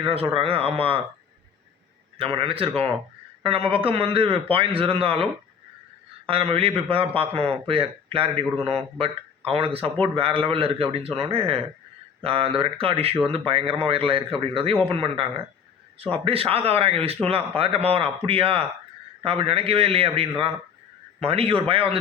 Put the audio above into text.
சொல்கிறாங்க. ஆமாம், நம்ம நினச்சிருக்கோம், ஆனால் நம்ம பக்கம் வந்து பாயிண்ட்ஸ் இருந்தாலும் அதை நம்ம வெளியே போய் இப்போ தான் பார்க்கணும், போய் கிளாரிட்டி கொடுக்கணும். பட் அவனுக்கு சப்போர்ட் வேறு லெவலில் இருக்குது அப்படின்னு சொன்னோடனே அந்த red card issue வந்து பயங்கரமாக வைரலாக இருக்குது அப்படின்றதையும் ஓப்பன் பண்ணிட்டாங்க. ஸோ அப்படியே ஷாக் ஆகிறாங்க விஷ்ணுலாம், பதட்டமாக வரான். அப்படியா, நான் அப்படி நினைக்கவே இல்லையே அப்படின்றான். மணிக்கு ஒரு பயம் வந்து.